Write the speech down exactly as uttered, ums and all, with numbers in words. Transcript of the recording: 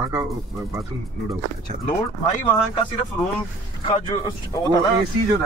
वहाँ का bathroom no doubt अच्छा था। लोड भाई वहाँ का सिर्फ रूम का जो वो था ना, एसी जो।